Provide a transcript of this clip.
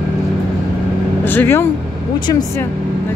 Живем, учимся.